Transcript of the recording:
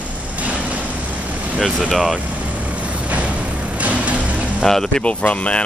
There's the dog. The people from